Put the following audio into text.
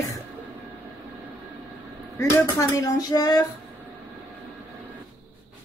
Le bras mélangeur.